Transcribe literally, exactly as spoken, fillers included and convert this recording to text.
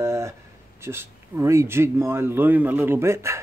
Uh, just rejig my loom a little bit.